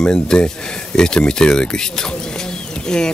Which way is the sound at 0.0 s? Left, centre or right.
Centre.